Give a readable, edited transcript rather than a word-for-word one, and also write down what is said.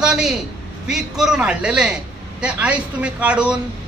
आनी पीक करून हाडलेलें तें आयज तुमी काडून.